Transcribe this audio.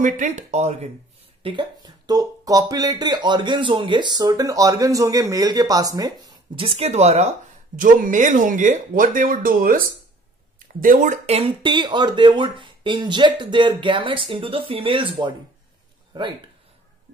Organ, ठीक है। तो कॉपुलेटरी ऑर्गन्स होंगे, सर्टेन ऑर्गन्स होंगे मेल के पास में, जिसके द्वारा जो मेल होंगे what they would do is they would empty और they would inject their gametes into the female's body, right.